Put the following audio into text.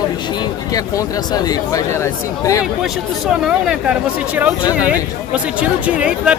Bichinho, que é contra essa lei, que vai gerar esse emprego. É inconstitucional, né, cara? Você tirar o direito, você tira o direito da